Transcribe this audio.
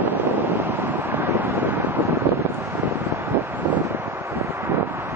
(no speech)